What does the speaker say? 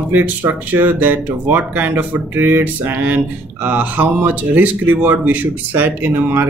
Complete structure that what kind of trades and how much risk reward we should set in a market.